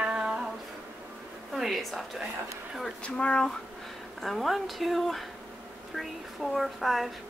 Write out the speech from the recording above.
How many days off do I have? I work tomorrow. And 1, 2, 3, 4, 5.